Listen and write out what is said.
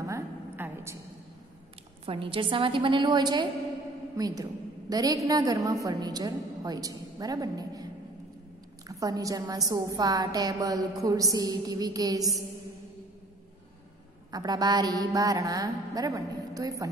આવે છે. ફર્નિચર શામાંથી બનેલું હોય છે? મિત્રો, દરેકના ઘરમાં ફર્નિચર હોય છે, બરાબર ને? ફર્નિચરમાં સોફા, ટેબલ, ખુરશી, ટીવી કેસ, આપણા બારી, બારણા, બરાબર ને? તો એ.